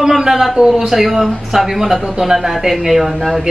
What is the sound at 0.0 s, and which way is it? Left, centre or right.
A man's voice, centre.